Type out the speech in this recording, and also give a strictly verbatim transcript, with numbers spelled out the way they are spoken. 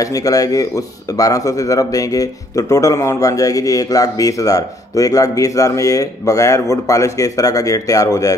निकल आएगी, उस बारह सौ से ज़रब देंगे तो टोटल अमाउंट बन जाएगी जी एक लाख बीस हज़ार। तो एक लाख बीस हज़ार में ये बगैर वुड पॉलिश के इस तरह का गेट तैयार हो जाएगा।